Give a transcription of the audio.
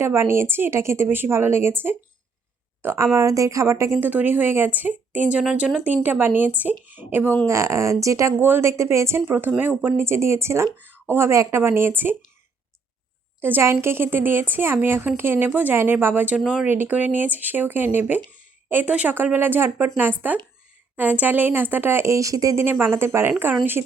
বানিয়েছি, এটা খেতে বেশি ভালো লেগেছে। তো আমাদের খাবারটা কিন্তু তৈরি হয়ে গেছে। তিনজনের জন্য তিনটা বানিয়েছি এবং যেটা গোল দেখতে পেয়েছেন প্রথমে উপর নিচে দিয়েছিলাম, ওভাবে একটা বানিয়েছি। তো জায়ানকে খেতে দিয়েছি, আমি এখন খেয়ে নেব। জায়ানের বাবার জন্য রেডি করে নিয়েছি, সেও খেয়ে নেবে। এই তো সকালবেলা ঝটপট নাস্তা। চাইলে এই নাস্তাটা এই শীতের দিনে বানাতে পারেন, কারণ শীত।